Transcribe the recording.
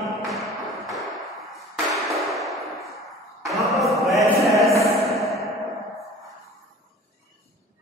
वहाँ पर वैल्यू।